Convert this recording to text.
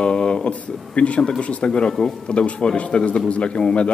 Od 56 roku Tadeusz Foryś wtedy zdobył z Lechią medal.